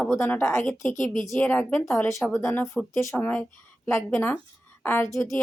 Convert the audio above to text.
সাবুদানাটা আগে থেকে ভিজিয়ে রাখবেন, তাহলে সাবুদানা ফুটতে সময় লাগবে না। আর যদি